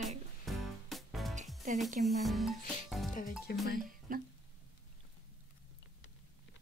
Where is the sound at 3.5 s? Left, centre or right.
Left.